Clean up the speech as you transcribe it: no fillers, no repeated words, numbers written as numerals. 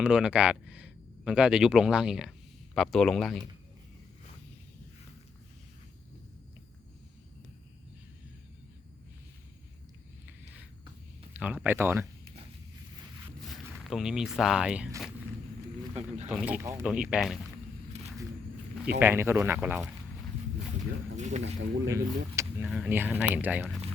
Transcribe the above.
มันโดนอากาศ มันก็จะยุบลงล่างเองอะปรับตัวลงล่างเอง เอาละไปต่อนะ ตรงนี้มีทราย ตรงนี้อีกแปลงหนึ่ง อีกแปลงนี้ก็โดนหนักกว่าเรา เยอะทางนี้ก็หนักทางนู้นเลยเยอะ นะอันนี้น่าเห็นใจเขานะ